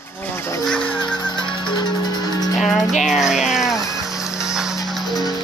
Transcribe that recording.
How dare you!